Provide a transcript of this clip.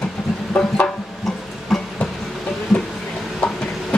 (no speech)